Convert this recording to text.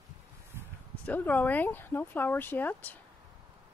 Still growing, no flowers yet.